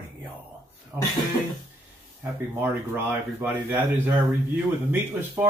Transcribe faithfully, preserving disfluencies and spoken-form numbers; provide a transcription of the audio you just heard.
Y'all. Okay. Happy Mardi Gras, everybody. That is our review of the Meatless Farm.